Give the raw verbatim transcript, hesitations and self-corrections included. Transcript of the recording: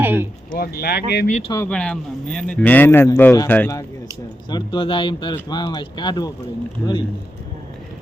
પગ લાગે મીઠો પણ આમાં મહેનત મહેનત બહુ થાય. લાગે છે. સડતો જાય એમ તરત વાં વાં કાઢવો પડે ને બળી જાય.